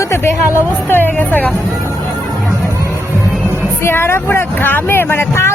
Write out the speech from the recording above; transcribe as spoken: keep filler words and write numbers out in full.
বেহাল অবস্থা হয়ে গেছে গা, চেহারা পুরো ঘামে মানে।